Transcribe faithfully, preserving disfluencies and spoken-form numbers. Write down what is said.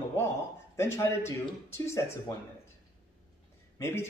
The wall, then try to do two sets of one minute. Maybe